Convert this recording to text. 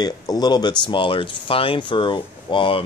A little bit smaller. It's fine for